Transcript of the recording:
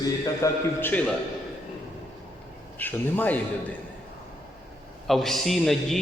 Яка так і вчила, що немає людини, а всі надії.